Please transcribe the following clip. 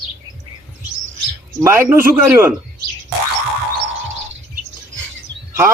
બાઇકનું શું કર્યું?